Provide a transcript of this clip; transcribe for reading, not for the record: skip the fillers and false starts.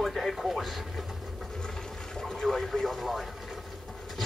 To headquarters. UAV online.